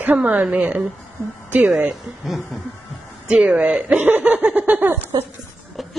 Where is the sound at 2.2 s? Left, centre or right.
Centre.